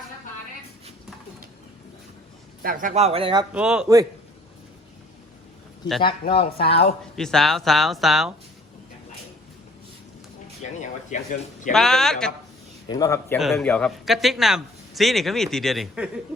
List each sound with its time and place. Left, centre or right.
2.6 s speech: right
3.5 s a man's voice: centre
6.0 s speech: centre
7.2 s a man's voice: centre
10.6 s speech: left
11.7 s a man's voice: centre